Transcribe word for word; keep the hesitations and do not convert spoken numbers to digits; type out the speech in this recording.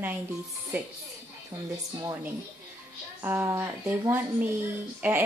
ninety-six from this morning. Uh, they want me.